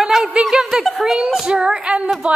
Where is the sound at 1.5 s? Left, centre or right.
Centre.